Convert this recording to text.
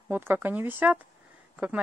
Вот как они висят, как на